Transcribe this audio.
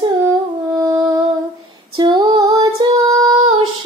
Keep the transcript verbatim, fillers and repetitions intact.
ಚೋ ಚೋ.